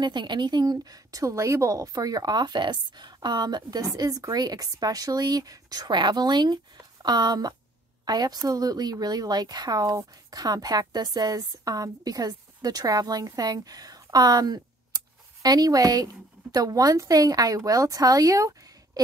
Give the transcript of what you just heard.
Of thing, anything to label for your office. This is great, especially traveling. I absolutely really like how compact this is, because the traveling thing. Anyway, the one thing I will tell you